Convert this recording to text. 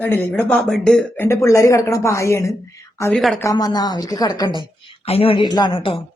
കണ്ടില്ലേ, ഇവിടെ ബെഡ് എന്റെ പിള്ളേർ കിടക്കണ പായാണ്. അവർ കിടക്കാൻ വന്നാൽ അവർക്ക് കിടക്കണ്ടേ, അതിന് വേണ്ടിയിട്ടുള്ളതാണ് കേട്ടോ.